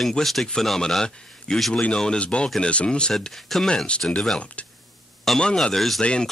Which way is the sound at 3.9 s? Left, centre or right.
Left.